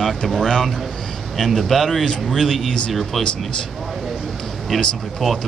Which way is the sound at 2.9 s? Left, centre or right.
Centre.